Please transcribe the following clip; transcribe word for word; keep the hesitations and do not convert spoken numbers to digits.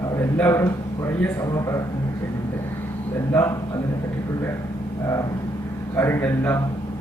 അവരെല്ലാവരും കുറേ സമൂഹ പ്രവർത്തനങ്ങൾ ചെയ്യുന്നുണ്ട്. ഇതെല്ലാം അതിനെ പറ്റിയിട്ടുള്ള കാര്യങ്ങളെല്ലാം.